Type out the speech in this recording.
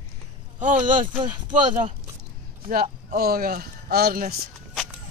Ovo pozdrav za ovoga Arnes.